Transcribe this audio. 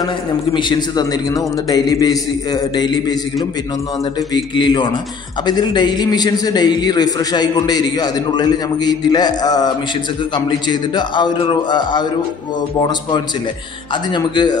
നമുക്ക് മിഷൻസ് തന്നിരിക്കുന്നത്. ഒന്ന് ഡെയിലി ബേസിക്കിലും പിന്നെ ഒന്ന് വന്നിട്ട് വീക്ക്ലിയിലുമാണ്. അപ്പോൾ ഇതിൽ daily missions daily refresh ആയിക്കൊണ്ടേയിരിക്കും. അതിന്റെ ഉള്ളിൽ നമുക്ക് ഇതിലെ മിഷൻസൊക്കെ കംപ്ലീറ്റ് ചെയ്തിട്ട് ആ ഒരു ബോണസ് പോയിന്റ്സ് ഇല്ലേ, അത് നമുക്ക്.